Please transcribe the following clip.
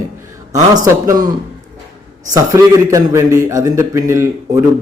ആ സ്വപ്നം സഫലീകരിക്കാൻ വേണ്ടി അതിന്റെ പിന്നിൽ ഒരു